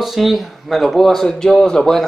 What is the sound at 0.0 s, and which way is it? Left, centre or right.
Speech, centre.